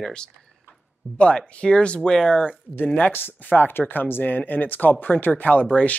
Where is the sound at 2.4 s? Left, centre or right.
Left.